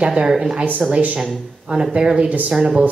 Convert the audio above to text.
Together in isolation on a barely discernible.